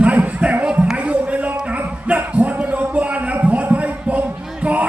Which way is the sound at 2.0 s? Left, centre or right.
Right.